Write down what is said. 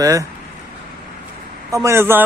Be. Ama en azından.